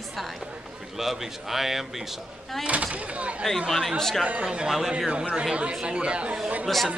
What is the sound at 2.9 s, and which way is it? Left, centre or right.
Speech, right.